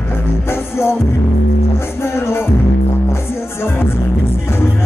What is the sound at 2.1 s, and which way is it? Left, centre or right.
Music, left.